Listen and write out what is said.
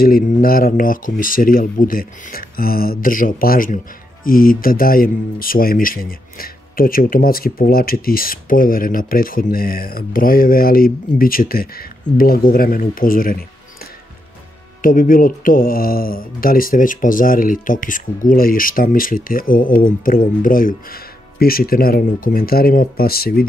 Naravno ako mi serijal bude držao pažnju i da dajem svoje mišljenje. To će automatski povlačiti i spojlere na prethodne brojeve, ali bit ćete blagovremeno upozoreni. To bi bilo to. Da li ste već pazarili Tokijskog gula i šta mislite o ovom prvom broju? Pišite naravno u komentarima, pa se vidimo.